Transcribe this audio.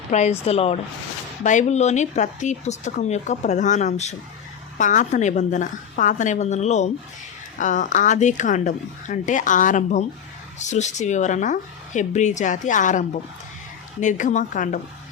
Praise the Lord. బైబిల్లోని ప్రతి పుస్తకం యొక్క ప్రధాన అంశం పాత నిబంధన. పాత నిబంధనలో ఆదికాండం అంటే ఆరంభం, సృష్టి వివరణ, హెబ్రీ జాతి ఆరంభం. నిర్గమకాండం.